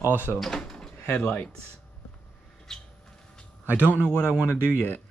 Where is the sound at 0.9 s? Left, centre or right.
Left.